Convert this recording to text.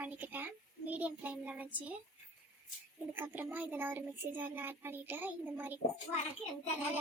பண்ணிக்கிட்டேன் மீடியம் ஃப்ளேமில் வச்சு. இதுக்கப்புறமா இதை நான் ஒரு மிக்ஸி ஜாரில் ஆட் பண்ணிவிட்டு இந்த மாதிரி நல்லா.